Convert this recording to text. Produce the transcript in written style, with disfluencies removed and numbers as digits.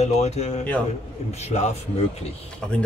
Leute im Schlaf möglich. Aber in